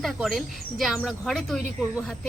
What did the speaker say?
করেন যে আমরা ঘরে তৈরি করব হাতে।